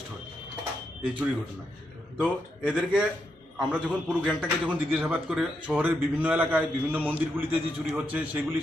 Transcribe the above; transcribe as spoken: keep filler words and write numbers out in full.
হয় এই চুরির ঘটনা। তো এদেরকে আমরা যখন পুরো গ্যাংটাকে যখন জিজ্ঞাসাবাদ করে শহরের বিভিন্ন এলাকায় বিভিন্ন মন্দিরগুলিতে যে চুরি হচ্ছে সেগুলি।